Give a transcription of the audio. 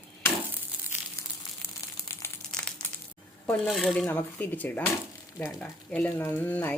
ഒന്നും കൂടി നമുക്ക് തിരിച്ചിടാം. വേണ്ട, എല്ലാം നന്നായി.